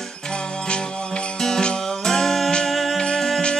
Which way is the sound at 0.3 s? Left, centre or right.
Left.